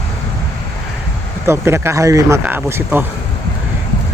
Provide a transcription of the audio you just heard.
Ito ang pinaka-highway, mga kaabos ito.